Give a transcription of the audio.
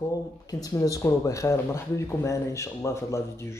كنتمنى تكونوا بخير. مرحبا بكم معنا ان شاء الله في هذا الفيديو.